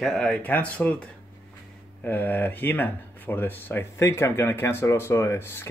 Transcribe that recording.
I cancelled He-Man for this. I think I'm gonna cancel also a